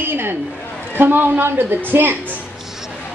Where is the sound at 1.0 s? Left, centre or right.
Right.